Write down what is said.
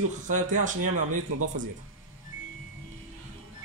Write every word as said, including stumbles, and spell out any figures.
الخلايا بتاعي عشان يعمل عملية نظافة زيادة.